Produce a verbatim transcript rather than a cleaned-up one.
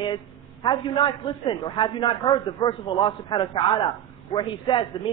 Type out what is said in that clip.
Is, have you not listened or have you not heard the verse of Allah subhanahu wa ta'ala where He says, the meaning